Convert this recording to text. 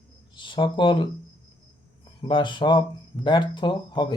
সকল বা সব ব্যর্থ হবে।